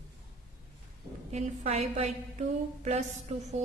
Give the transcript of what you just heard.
Then 5 by 2 plus 2 4.